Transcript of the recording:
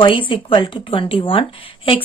Y is equal to 21, x.